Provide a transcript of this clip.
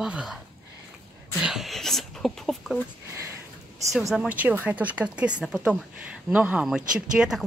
Все поповкалось. Все, замочила, хай трошки откисне, потім ногами. Чик, я так.